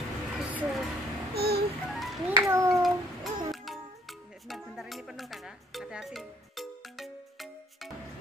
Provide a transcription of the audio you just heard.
Susu. Minum. Bentar, bentar, ini penuh, Kakak. Hati-hati.